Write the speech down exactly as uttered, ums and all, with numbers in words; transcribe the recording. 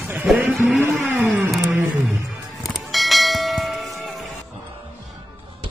Kedua kali ini.